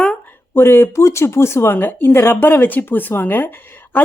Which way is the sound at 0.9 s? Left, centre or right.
Left.